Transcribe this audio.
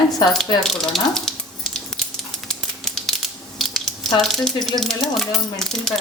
ಸಾಸಿವೆ ಹಾಕ್ಕೊಳ್ಳೋಣ. ಸಾಸಿವೆ ಸಿಡ್ಲಿದ ಮೇಲೆ ಒಂದೇ ಒಂದು ಮೆಣಸಿನ್ಕಾಯಿ.